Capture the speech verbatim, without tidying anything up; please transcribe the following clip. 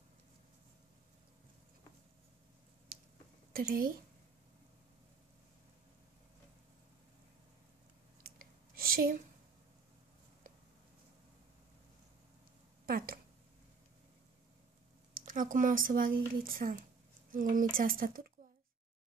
trei și patru. Acum o să bag iglița în gumița asta turcoaz.